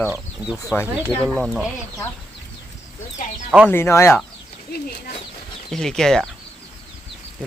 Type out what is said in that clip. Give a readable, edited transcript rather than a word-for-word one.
Ncu fais ces twb loj loj no. Ob hlis no yom? Ib hlis kiag yom. Twb